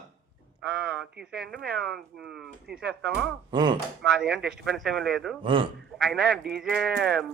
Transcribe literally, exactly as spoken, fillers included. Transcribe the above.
ఆ, తీసేయండి, మేము మ్, తీసేస్తాము, ఉమ్, మాదేం డిస్టర్బెన్స్ ఏమీ లేదు. ఉమ్. అయినా డీజే.